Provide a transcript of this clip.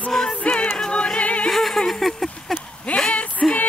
Sirmuri.